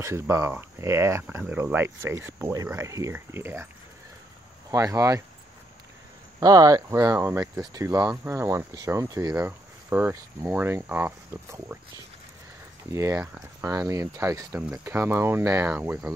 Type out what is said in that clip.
His ball. Yeah, my little light-faced boy right here. Yeah. Hi, hi. All right, well, I won't make this too long. I wanted to show them to you, though. First morning off the porch. Yeah, I finally enticed them to come on down with a